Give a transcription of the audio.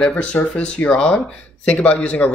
Whatever surface you're on, think about using a